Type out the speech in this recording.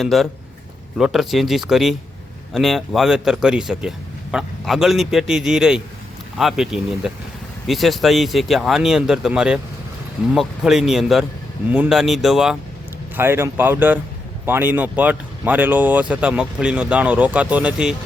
અંદર લોટર ચેન્જીસ કરી અને વાવેતર કરી શકે. પણ આગળની પેટી જે રહી, આ પેટીની અંદર વિશેષતા એ છે કે આની અંદર તમારે મગફળીની અંદર મુંડાની દવા, થાયરમ પાવડર, પાણીનો પટ મારેલો હોવા છતાં મગફળીનો દાણો રોકાતો નથી.